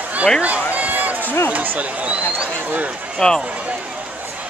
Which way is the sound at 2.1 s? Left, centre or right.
Right.